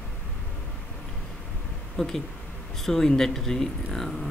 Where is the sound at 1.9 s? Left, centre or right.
Centre.